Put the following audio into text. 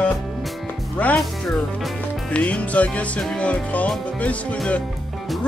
Rafter beams, I guess if you want to call them, but basically the